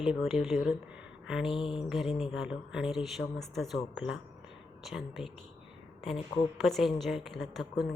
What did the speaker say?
बोरिवलीवरून आणि घरी निघालो आणि रिषव मस्त झोपला छानपैकी. त्याने खूपच एन्जॉय केला, थकून.